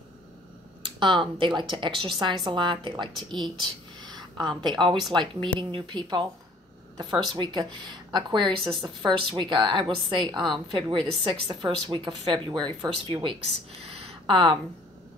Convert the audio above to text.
They like to exercise a lot. They like to eat. They always like meeting new people. The first week of Aquarius is the first week, I will say February the 6th, the first week of February, first few weeks.